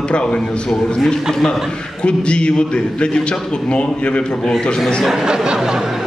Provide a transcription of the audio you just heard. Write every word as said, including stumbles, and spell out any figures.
Направлення свого, розумієш, кут, на, кут дії води. Для дівчат одно, я випробував теж на собі.